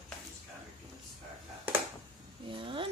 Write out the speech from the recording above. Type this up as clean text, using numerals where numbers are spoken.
She's got her do start. Yan.